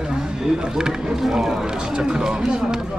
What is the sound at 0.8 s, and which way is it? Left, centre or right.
Speech, centre.